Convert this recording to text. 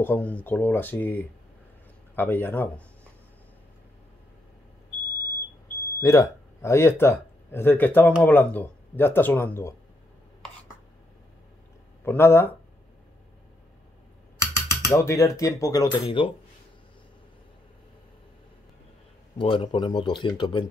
Coja un color así avellanado. Mira, ahí está, es del que estábamos hablando, ya está sonando. Pues nada, ya os diré el tiempo que lo he tenido. Bueno, ponemos 220.